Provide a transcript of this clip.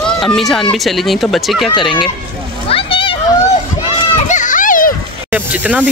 अम्मी जान भी चली गई तो बच्चे क्या करेंगे। अब जितना भी।